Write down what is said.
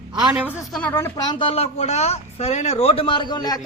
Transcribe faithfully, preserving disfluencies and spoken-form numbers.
ఆ నివసిస్తున్నటువంటి ప్రాంతాల్లో కూడా సరైన రోడ్డు మార్గం లేక.